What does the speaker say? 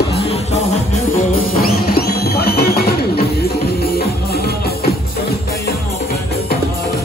(no speech)